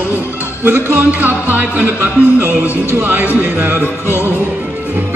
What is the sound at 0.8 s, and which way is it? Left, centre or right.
Music, right.